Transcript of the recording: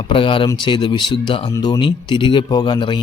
അപ്രകാരം ചെയ്ത് വിശുദ്ധ അന്തോണി തിരികെ പോകാനിറങ്ങി.